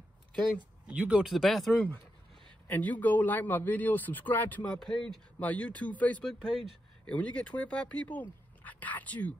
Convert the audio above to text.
Okay, you go to the bathroom and you go like my video, subscribe to my page, my YouTube, Facebook page. And when you get 25 people, I got you.